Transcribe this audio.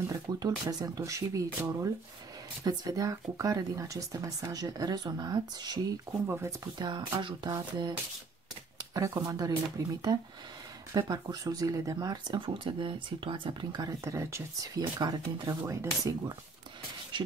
Trecutul, prezentul și viitorul. Veți vedea cu care din aceste mesaje rezonați și cum vă veți putea ajuta de recomandările primite pe parcursul zilei de marți, în funcție de situația prin care treceți fiecare dintre voi, desigur. Și